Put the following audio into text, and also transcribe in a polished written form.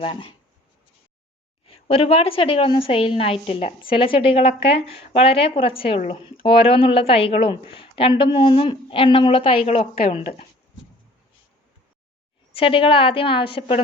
ഒരുപാട് ചെടികളൊന്നും സെയിലിനായിട്ടില്ല. ചില ചെടികളൊക്കെ വളരെ കുറച്ചേ ഉള്ളൂ. ഓരോന്നുള്ള തൈകളും രണ്ടും മൂന്നും എണ്ണമുള്ള തൈകളും ഒക്കെ ഉണ്ട്. ചെടികൾ ആദ്യം ആവശ്യപ്പെടുന്ന.